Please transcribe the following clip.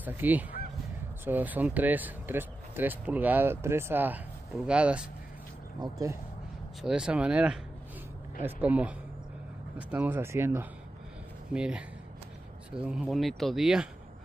Aquí son 3 pulgadas, 3 pulgadas. Ok, so de esa manera es como lo estamos haciendo. Miren, es un bonito día.